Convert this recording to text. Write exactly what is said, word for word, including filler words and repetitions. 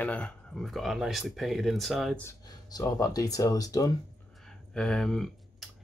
And we've got our nicely painted insides, so all that detail is done. Um,